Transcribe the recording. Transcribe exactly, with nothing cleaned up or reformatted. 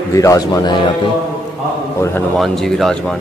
विराजमान है यहाँ पे और हनुमान जी विराजमान।